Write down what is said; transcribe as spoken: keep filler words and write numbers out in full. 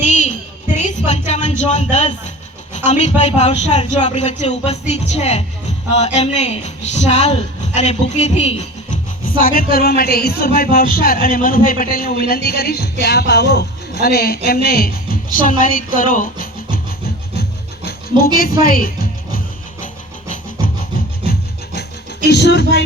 ત્રીસ પંચાવન ઝોન દસ અમિતભાઈ ભાવસાર જો આપણી વચ્ચે ઉપસ્થિત છે, અ, એમને શાલ અને બુકેથી સ્વાગત કરવા માટે ઈશ્વરભાઈ ભાવસાર અને મનુભાઈ પટેલને હું વિનંતી કરીશ કે આપ આવો અને એમને સન્માનિત કરો. મુકેશભાઈ, ઈશ્વરભાઈ.